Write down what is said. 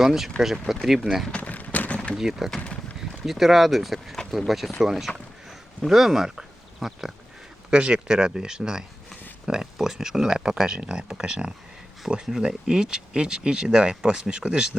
Сонечко, каже, потрібне діток. Діти радуються, коли бачать сонечко. Да, Марк? От так. Покажи, як ти радуєшся. Давай. Давай посмішку, давай, покажи нам посмішку. Давай. Іч, іч, іч, давай, посмішку. Ти ж.